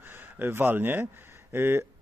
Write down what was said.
walnie.